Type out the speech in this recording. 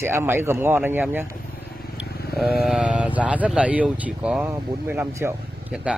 Sẽ máy gầm ngon anh em nhé. Giá rất là yêu, chỉ có 45 triệu hiện tại.